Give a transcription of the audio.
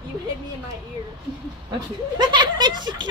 You hit me in my ear.